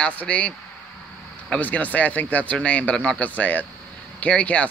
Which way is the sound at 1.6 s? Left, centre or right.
Centre.